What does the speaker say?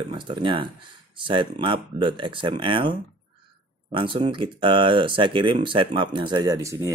Webmasternya sitemap.xml. Langsung saya kirim sitemapnya saja di sini.